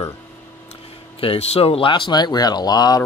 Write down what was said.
Okay, so last night we had a lot of